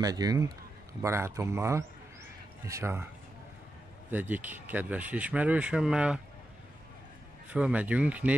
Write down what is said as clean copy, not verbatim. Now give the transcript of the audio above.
Megyünk a barátommal és az egyik kedves ismerősömmel. Fölmegyünk.